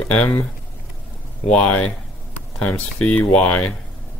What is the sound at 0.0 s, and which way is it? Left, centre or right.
Speech, centre.